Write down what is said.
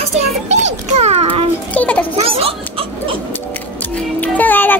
She has a pink car. Kita So guys,